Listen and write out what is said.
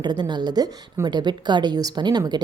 நல்லது. நம்ம டெபிட் கார்டை யூஸ் பண்ணி நம்மக்கிட்ட.